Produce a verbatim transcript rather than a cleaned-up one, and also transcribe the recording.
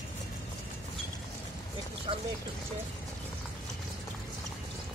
একটু সামনে, একটু পিছিয়ে।